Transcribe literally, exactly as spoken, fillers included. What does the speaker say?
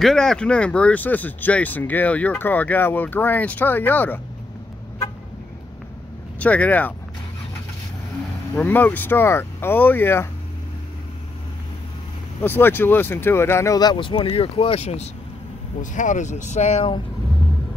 Good afternoon, Bruce. This is Jason Gale, your car guy with LaGrange Toyota. Check it out. Remote start. Oh yeah. Let's let you listen to it. I know that was one of your questions, was how does it sound?